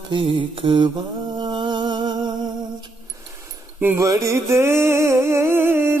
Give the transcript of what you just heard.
एक बार बड़ी देर।